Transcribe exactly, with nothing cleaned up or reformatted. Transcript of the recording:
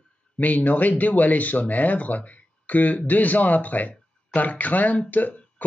Mais il n'aurait dévoilé son œuvre que deux ans après, par crainte.